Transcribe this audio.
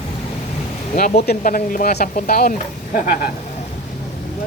Nga abutin pa ng mga 10 taon.